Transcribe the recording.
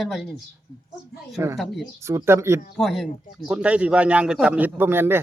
นไว้นี่ สูตรตำอิฐ สูตรตำอิฐ พ่อเฮง คนไทยที่ว่าย่างไปตำอิฐบ่แม่นเด้